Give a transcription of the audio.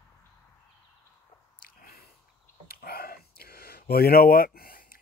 Well, you know what?